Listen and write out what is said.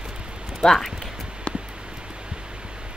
Black.